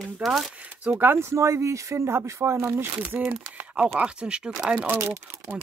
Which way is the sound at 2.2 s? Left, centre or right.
Right.